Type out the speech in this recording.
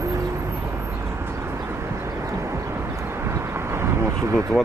Вот тут вода.